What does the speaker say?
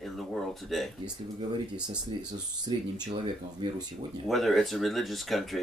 In the world today, Если вы говорите со средним человеком в миру сегодня, whether it's a religious country.